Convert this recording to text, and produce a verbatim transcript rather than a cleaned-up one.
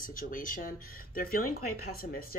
Situation. They're feeling quite pessimistic.